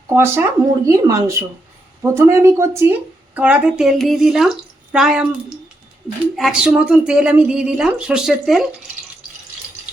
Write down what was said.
কষা মুরগির মাংস। প্রথমে আমি করছি, কড়াতে তেল দিয়ে দিলাম, প্রায় 100 মতন তেল আমি দিয়ে দিলাম, সর্ষের তেল।